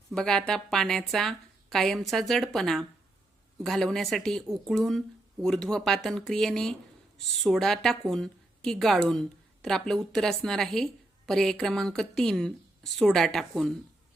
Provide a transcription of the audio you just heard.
बघा, आता पाण्याचा कायमचा जडपणा घालवण्यासाठी उकळून, ऊर्ध्वपातन क्रियेने, सोडा टाकून की गाळून? तर आपलं उत्तर असणार आहे पर्याय क्रमांक 3, सोडा टाकून.